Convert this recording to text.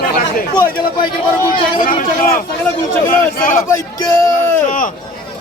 কই গেল পাইকার বড় গুলশা গেল, গুলশা গেল, গেল গুলশা গেল, গেল পাইকার।